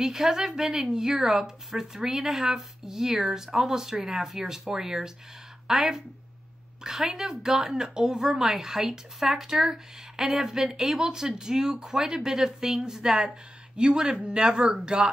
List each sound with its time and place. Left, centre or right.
0.0 s speech: centre